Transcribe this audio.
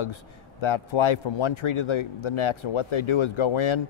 That fly from one tree to the next, and what they do is go in.